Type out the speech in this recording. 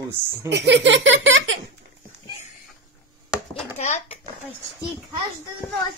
И так почти каждую ночь.